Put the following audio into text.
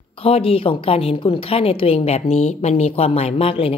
ข้อดีของการเห็นคุณค่าในตัวเองแบบนี้มันมีความหมายมากเลยนะ